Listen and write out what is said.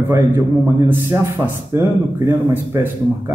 Vai de alguma maneira se afastando, criando uma espécie de uma